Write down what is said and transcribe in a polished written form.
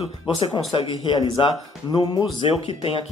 Você consegue realizar no museu que tem aqui.